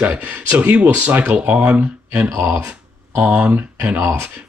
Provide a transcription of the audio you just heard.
Guy. So he will cycle on and off, on and off.